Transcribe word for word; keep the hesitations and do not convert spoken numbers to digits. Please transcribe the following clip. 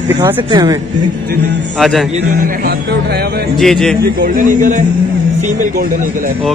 दिखा सकते हैं हमें? जी जी। आ जाएं। ये जो उन्होंने हाथ पे उठाया हुआ है, जी जी, ये गोल्डन ईगल है, female golden eagle है।